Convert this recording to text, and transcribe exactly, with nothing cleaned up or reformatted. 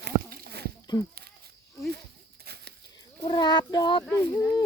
กุหลาบดอกนี้